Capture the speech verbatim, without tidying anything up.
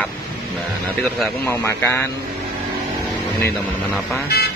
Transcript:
Nah, nanti terus aku mau makan ini teman-teman, apa?